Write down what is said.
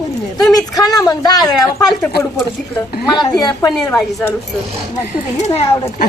तुम्हीच खा ना मग 10 वेळा फालतू पडू पडू तिकडं. मला ते पनीर भाजी चालू. मग तुला हे नाही आवडत.